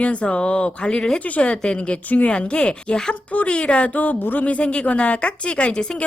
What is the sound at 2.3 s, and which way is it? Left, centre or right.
A woman's voice, left.